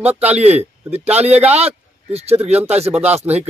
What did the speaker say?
मत टालिए, यदि टालिएगा तो इस क्षेत्र की जनता इसे बर्दाश्त नहीं।